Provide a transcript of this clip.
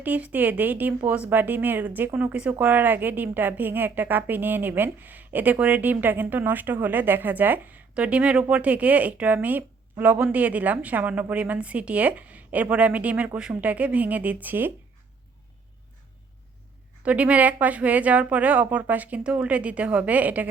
Tips দিয়ে দেই, ডিম পোস্ট বা ডিমের যে কোনো কিছু করার আগে ডিমটা ভেঙে একটা কাপে নিয়ে নেবেন, এতে করে ডিমটা কিন্তু নষ্ট হলে দেখা যায়। তো ডিমের উপর থেকে একটু আমি লবণ দিয়ে দিলাম সামান্য পরিমাণ ছিটিয়ে। এরপরে আমি ডিমের কুসুমটাকে ভেঙে দিচ্ছি। তো ডিমের এক পাশ হয়ে যাওয়ার পরে অপর পাশ কিন্তু উল্টে দিতে হবে। এটাকে।